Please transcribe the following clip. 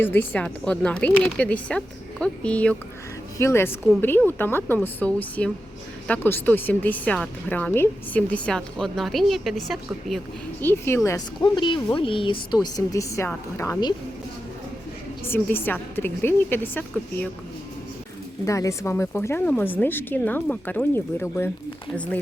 61 гривня 50 копійок. Філе скумбрії у томатному соусі. Також 170 грамів, 71 гривня 50 копійок. І філе скумбрії в олії 170 грамів, 73 гривні 50 копійок. Далі з вами поглянемо знижки на макаронні вироби.